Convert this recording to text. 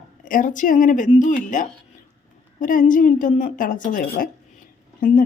ഇറച്ചി അങ്ങനെ വെന്തുമില്ല, ഒരു 5 മിനിറ്റ് ഒന്ന് തിളച്ചതേ ഉള്ളേ. എന്നിട്ട്.